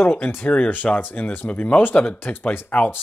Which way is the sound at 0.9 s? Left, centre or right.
Left.